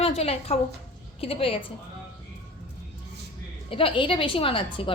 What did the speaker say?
চলে আয়, খাবো, খিদে পেয়ে গেছে। এইটা বেশি মানাচ্ছে।